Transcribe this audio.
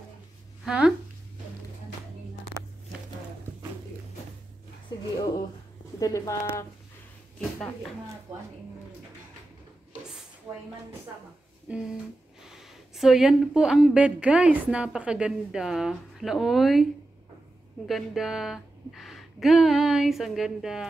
Ha? Sige, oo. Dali makita. So, yan po ang bed, guys. Napakaganda. Laoy. Ang ganda. Guys, ang ganda.